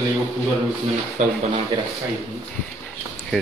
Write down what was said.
वो पूरा रूट में नक्शा बना के रखा है।